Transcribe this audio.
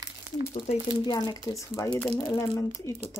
I tutaj ten wianek to jest chyba jeden element i tutaj.